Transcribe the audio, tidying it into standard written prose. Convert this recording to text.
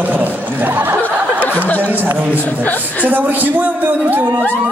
굉장히 잘 어울리십니다. 자, 다음 우리 김호영 배우님께 올라온 질문.